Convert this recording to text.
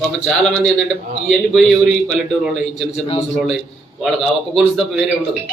పాపం చాలా మంది ఏంటంటే ఇవన్నీ పోయి ఎవరి పల్లెటూరు వాళ్ళ, చిన్న చిన్న ముసలి వాళ్ళ, వాళ్ళకి ఆ ఒక్క గొలుసు తప్ప వేరే ఉండదు.